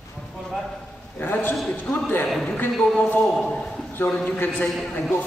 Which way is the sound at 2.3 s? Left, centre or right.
Centre.